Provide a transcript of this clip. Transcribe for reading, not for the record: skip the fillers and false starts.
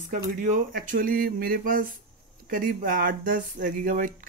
इसका video actually मेरे पास करीब 8-10 गीगाबाइट।